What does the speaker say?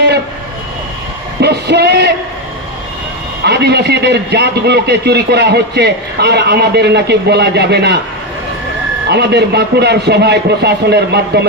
প্রশ্রয়ে আদিবাসীদের জাতগুলোকে চুরি করা হচ্ছে, আর আমাদের নাকি বলা যাবে না। আমাদের বাঁকুড়ার সভায় প্রশাসনের মাধ্যমে।